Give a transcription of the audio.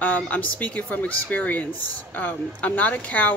I'm speaking from experience. I'm not a coward.